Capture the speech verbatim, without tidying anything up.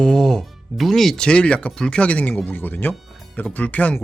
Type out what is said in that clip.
오, 눈이 제일 약간 불쾌하게 생긴 거북이거든요. 약간 불쾌한.